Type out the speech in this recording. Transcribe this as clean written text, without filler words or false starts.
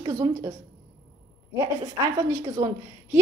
Gesund ist. Ja, es ist einfach nicht gesund. Hier.